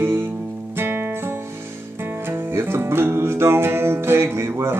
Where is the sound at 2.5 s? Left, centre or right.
Right.